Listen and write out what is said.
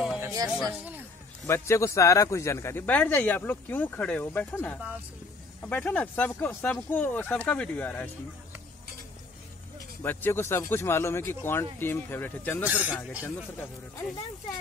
बच्चे को सारा कुछ जानकारी। बैठ जाइए आप लोग, क्यों खड़े हो, बैठो ना, बैठो ना। सबको सबको सबका वीडियो आ रहा है इसमें। बच्चे को सब कुछ मालूम है कि कौन टीम फेवरेट है। चंदन सर कहाँ गए? चंदन सर का फेवरेट?